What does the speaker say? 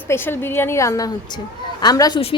Special biryani রান্না হচ্ছে। আমরা সুস্মিতা।